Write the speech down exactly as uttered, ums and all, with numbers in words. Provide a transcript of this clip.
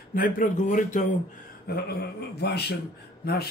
Najpre odgovorite ovom vašem, našem.